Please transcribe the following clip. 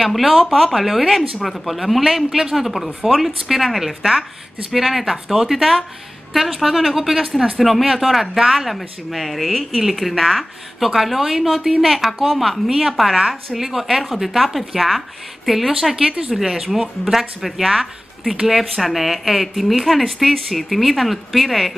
Μου λέω, όπα, όπα, λέω, ηρέμησε πρώτα απ' όλα. Μου λέει, μου κλέψανε το πορτοφόλι, της πήρανε λεφτά, της πήρανε ταυτότητα. Τέλος πάντων, εγώ πήγα στην αστυνομία τώρα ντάλα μεσημέρι, ειλικρινά. Το καλό είναι ότι είναι ακόμα μία παρά, σε λίγο έρχονται τα παιδιά. Τελείωσα και τις δουλειές μου. Εντάξει, παιδιά, την κλέψανε, την είχανε στήσει, την είδαν ότι πήρε.